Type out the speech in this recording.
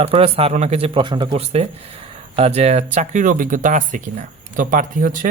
তারপরে স্যার ওনাকে যে প্রশ্নটা করছে যে চাকরির অভিজ্ঞতা আছে কিনা, তো প্রার্থী হচ্ছে।